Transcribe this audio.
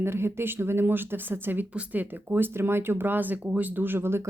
Енергетично ви не можете все це відпустити. Когось тримають образи, когось дуже велика.